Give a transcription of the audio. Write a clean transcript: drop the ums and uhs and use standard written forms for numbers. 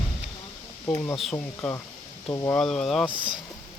Повна сумка товару раз.